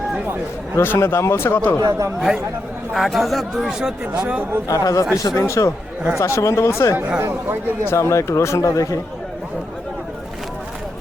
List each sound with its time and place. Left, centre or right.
0.8 s speech: left
1.8 s speech: right
2.9 s speech: centre
3.6 s speech: centre
4.0 s speech: right
4.7 s speech: left
5.1 s speech: left
5.4 s speech: left
7.2 s speech: right
7.9 s speech: left